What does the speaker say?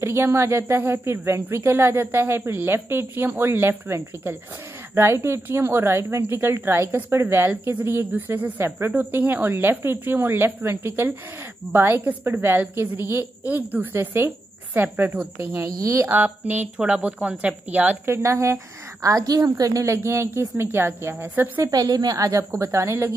Atrium आ जाता है, फिर वेंट्रिकल आ जाता है, फिर लेफ्ट एट्रियम और left ventricle. Right atrium और right ventricle tricuspid valve के जरिए एक दूसरे से सेपरेट होते हैं और लेफ्ट एट्रियम और left ventricle bicuspid valve के जरिए एक दूसरे से सेपरेट होते हैं। ये आपने थोड़ा बहुत कॉन्सेप्ट याद करना है। आगे हम करने लगे हैं कि इसमें क्या क्या है। सबसे पहले मैं आज आपको बताने लगी।